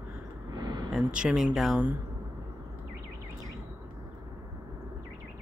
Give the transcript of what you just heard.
and trimming down.